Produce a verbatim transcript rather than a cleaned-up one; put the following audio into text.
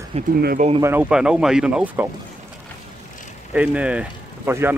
En toen uh, woonden mijn opa en oma hier aan de overkant. En uh, dat was Jan.